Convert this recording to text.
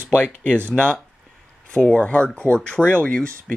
This bike is not for hardcore trail use.